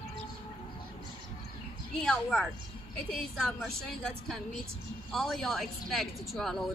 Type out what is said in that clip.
In a word, it is a machine that can meet all your expected.